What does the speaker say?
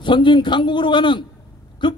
선진 강국으로 가는 그.